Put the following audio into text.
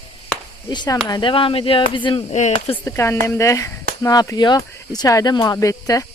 İşlemler devam ediyor. Bizim fıstık annem de ne yapıyor? İçeride muhabbette.